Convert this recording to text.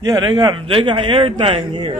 Yeah, they got everything here.